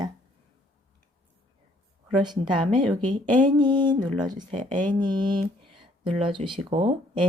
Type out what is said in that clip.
그러신 다음에 여기 Any 눌러주세요. Any 눌러주시고.